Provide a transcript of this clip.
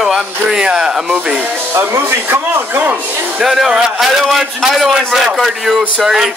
I'm doing a movie. A movie? Come on, come on. No, I don't want to record you. Sorry.